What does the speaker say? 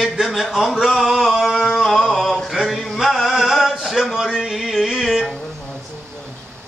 دم عمر را غنیمت شمارید.